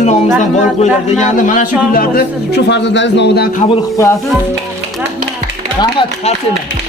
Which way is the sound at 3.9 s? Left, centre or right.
Centre.